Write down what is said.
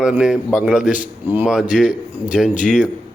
અને બાંગ્લાદેશમાં જે જેનજીએ.